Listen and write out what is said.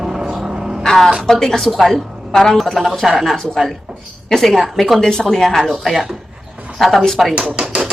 Konting asukal. Parang apat lang na kutsara na asukal. Kasi nga, may condense ako nihahalo, kaya tatamis pa rin to.